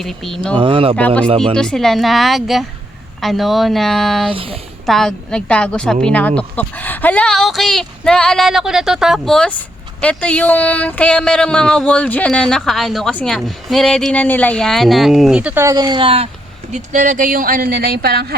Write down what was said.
Pilipino. Ah, laban ng laban. Tapos dito sila nagtago sa pinakatuktok. Hala, okay. Naaalala ko na to. Tapos, ito yung, kaya merong mga wall dyan na nakaano. Kasi nga, niready na nila yan. Na dito talaga yung ano nila, yung parang.